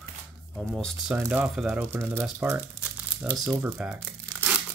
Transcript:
Almost signed off without opening the best part, the silver pack.